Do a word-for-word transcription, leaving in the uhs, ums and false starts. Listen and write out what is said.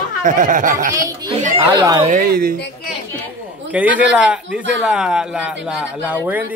La Heidi. A la Heidi. ¿De qué? Que dice la, dice la, la, la, la Wendy.